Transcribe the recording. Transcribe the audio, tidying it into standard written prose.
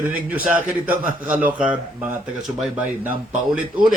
Rinig nyo sa akin ito, mga ka-low carb, mga taga-subaybay, ng paulit-ulit.